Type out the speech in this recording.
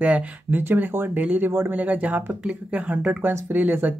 हैं। नीचे में देखोगे डेली रिवॉर्ड मिलेगा, जहाँ पे क्लिक करके 100 कॉइन्स फ्री ले सकते।